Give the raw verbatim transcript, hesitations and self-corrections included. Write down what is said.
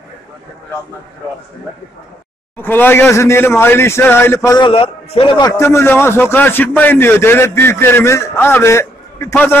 Pandemi alınabilir aslında. Kolay gelsin diyelim. Hayırlı işler, hayırlı pazarlar. Şöyle baktığımız zaman sokağa çıkmayın diyor devlet büyüklerimiz. Abi bir pazar.